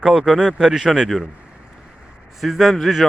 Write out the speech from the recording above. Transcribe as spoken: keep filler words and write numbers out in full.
Kalkanı perişan ediyorum. Sizden ricam.